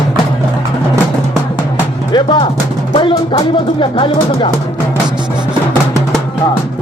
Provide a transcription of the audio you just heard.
हे पा, पहिलं खाली बसून घ्या, खाली बसून घ्या. हा.